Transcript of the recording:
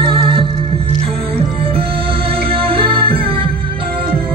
花のような。